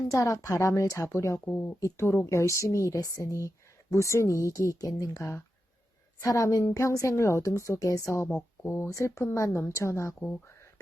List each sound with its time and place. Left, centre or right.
0.1 s a woman's voice: left
1.5 s speech: left
1.8 s a woman's voice: left